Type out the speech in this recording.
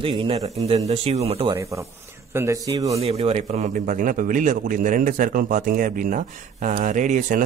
Inner இந்த சீவு மட்டும் வரைய போகிறோம். ஸோ இந்த சீவு வந்து எப்படி வரைய போகிறோம் அப்படின்னு பார்த்தீங்கன்னா, இப்போ வெளியில் இருக்கக்கூடிய இந்த ரெண்டு சர்க்கிளும் பார்த்தீங்க அப்படின்னா ரேடியஸ் என்ன?